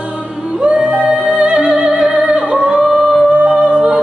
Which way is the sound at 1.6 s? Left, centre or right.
Right.